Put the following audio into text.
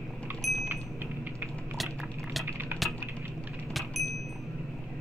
(no speech)